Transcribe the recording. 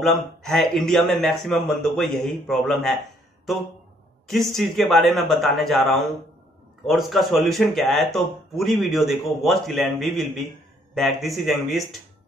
Problem है। India में maximum बंदों को यही प्रॉब्लम है। तो किस चीज के बारे में बताने जा रहा हूं और उसका सॉल्यूशन क्या है, तो पूरी वीडियो देखो। Watch till end, we will be back. This is Engbeast.